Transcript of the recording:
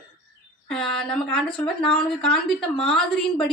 நமக்கு ஆண்டவர் சொல்வார், நான் உனக்கு காண்பித்த மாதிரியின்படி.